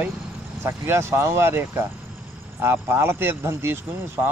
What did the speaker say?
చక్కగా స్వామివారి యొక్క ఆ పాలతీర్థం తీసుకుని.